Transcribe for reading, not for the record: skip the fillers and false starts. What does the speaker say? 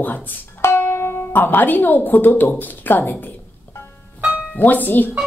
八、あまりのことと聞きかねて、もし。